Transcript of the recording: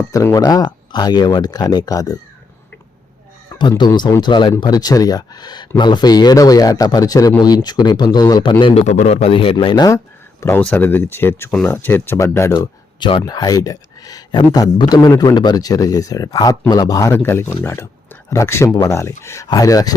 మాత్రం కూడా ఆగేవాడు కానే కాదు. 19 సంవత్సరాలు ఆయన పరిచర్య, 47వ ఏట పరిచర్య ముగించుకుని 1912 ఫిబ్రవరి 17 ప్రభు సన్నిధికి చేర్చబడ్డాడు జాన్ హైడ్. ఎంత అద్భుతమైనటువంటి పరిచర్య చేశాడు. ఆత్మల భారం కలిగి ఉన్నాడు. రక్షింపబడాలి. ఆయన.